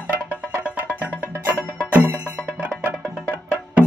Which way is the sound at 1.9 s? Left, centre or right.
Right.